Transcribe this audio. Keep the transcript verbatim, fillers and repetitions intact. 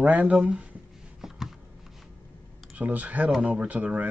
Random. So let's head on over to the random.